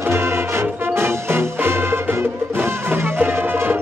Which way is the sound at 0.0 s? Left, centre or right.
Right.